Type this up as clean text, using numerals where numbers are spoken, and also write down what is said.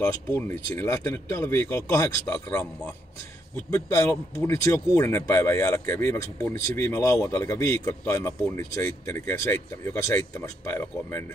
Taas punnitsin, niin lähtenyt tällä viikolla 800 grammaa. Mut nyt mä punnitsin jo kuudennen päivän jälkeen. Viimeksi mä punnitsin viime lauantaina, eli viikoittain mä punnitsen itteni joka seitsemäs päivä, kun on mennyt.